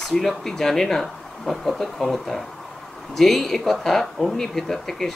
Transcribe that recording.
স্ত্রীলোকটি জানে না আমার কত ক্ষমতা। যেই এ কথা, অমনি ভেতর থেকে।